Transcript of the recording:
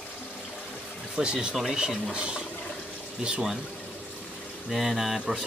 The first installation was this one. Then I proceeded.